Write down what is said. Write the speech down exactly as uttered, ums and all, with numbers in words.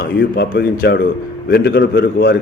వీపు అప్పగించాడు. వెంట్రుకలు పెరుకు వారి.